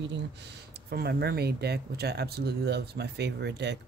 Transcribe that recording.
Reading from my mermaid deck, which I absolutely love. It's my favorite deck.